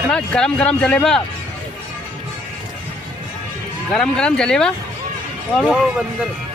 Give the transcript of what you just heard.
ना गरम गरम जलेबा, गरम गरम जलेबा और वो बंदर।